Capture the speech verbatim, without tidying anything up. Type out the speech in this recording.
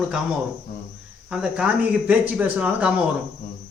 காமம் வரும். ம். அந்த காமிக்கு பேச்சு பேசினாலும் காமம் வரும். ம்.